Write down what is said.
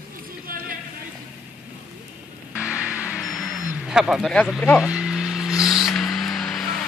Abandonează prima.